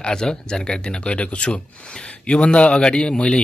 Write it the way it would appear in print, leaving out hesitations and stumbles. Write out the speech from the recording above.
आज जानकारी दिन गइरहेको छु। योभन्दा अगाडि मैले।